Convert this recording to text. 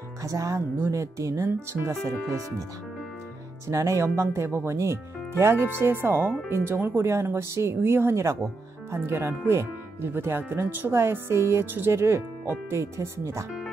가장 눈에 띄는 증가세를 보였습니다. 지난해 연방대법원이 대학 입시에서 인종을 고려하는 것이 위헌이라고 판결한 후에 일부 대학들은 추가 에세이의 주제를 업데이트했습니다.